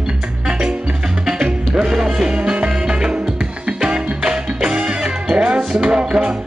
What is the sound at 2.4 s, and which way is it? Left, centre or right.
Music, right.